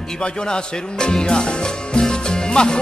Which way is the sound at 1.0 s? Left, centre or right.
Left.